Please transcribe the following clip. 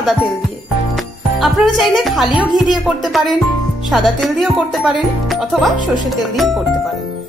সাদা তেল দিয়ে। আপনারা চাইলে খালিও ঘি দিয়ে করতে পারেন, সাদা তেল দিয়েও করতে পারেন, অথবা সর্ষের তেল দিয়ে করতে পারেন।